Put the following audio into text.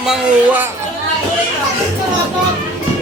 Manguha.